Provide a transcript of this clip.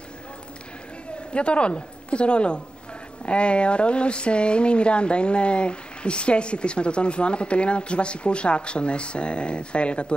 Για το ρόλο. Για το ρόλο. Ο ρόλος είναι η Μιράντα. Είναι η σχέση της με τον Δον Ζουάν, αποτελεί έναν από τους βασικούς άξονες, θα έλεγα, του